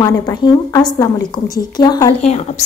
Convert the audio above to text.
रहीम। अस्सलाम वालेकुम जी, क्या हाल है आप?